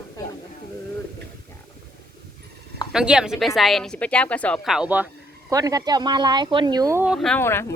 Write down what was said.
น้องเยี่ยมสิไปใส่นี่สิไปจับกระสอบเขาบ่คนเขาเจ้ามาหลายคนอยู่เฮานะ